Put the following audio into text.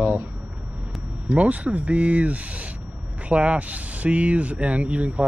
Most of these Class C's and even Class